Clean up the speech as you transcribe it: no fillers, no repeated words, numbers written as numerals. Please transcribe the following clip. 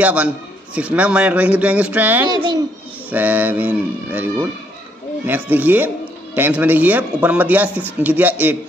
1, 6 में 1 ऐड करेंगे तो आएंगे student 7। 7। Very good. Next देखिए टेंस में देखिए ऊपर नंबर दिया 6, नीचे दिया 8।